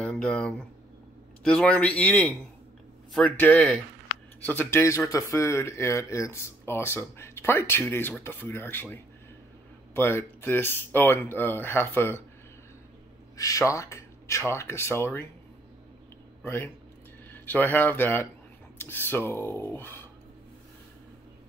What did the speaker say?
And this is what I'm going to be eating for a day. So it's a day's worth of food, and it's awesome. It's probably 2 days worth of food, actually. But this, oh, and half a chalk of celery, right? So I have that. So